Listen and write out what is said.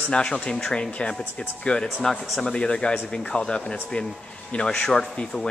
National team training camp, it's good. It's not some of the other guys have been called up and it's been, you know, a short FIFA